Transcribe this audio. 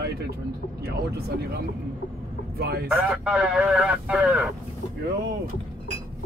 Und die Autos an die Rampen weist. Jo.